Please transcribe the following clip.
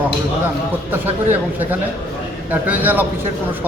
হবে বলে আমি প্রত্যাশা করি এবং সেখানে অ্যাটর্নি জেনারেল অফিসের কোনো।